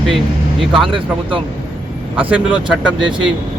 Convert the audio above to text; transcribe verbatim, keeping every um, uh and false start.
ఈ కాంగ్రెస్ ప్రభుత్వం అసెంబ్లీలో చట్టం చేసి.